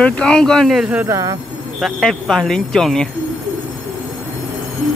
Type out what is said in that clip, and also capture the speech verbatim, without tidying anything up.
刚刚列车长在一八零九年。